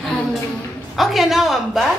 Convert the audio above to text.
Okay, now I'm back.